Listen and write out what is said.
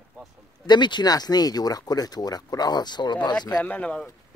De mit csinálsz 4 órakor, 5 órakor? Alszol, bazd meg. Le kell mennem a.